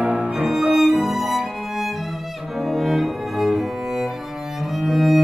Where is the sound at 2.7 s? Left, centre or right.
Centre.